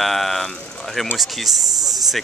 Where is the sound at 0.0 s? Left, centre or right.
Centre.